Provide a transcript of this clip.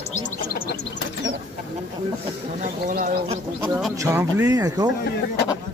Чанд пули ако?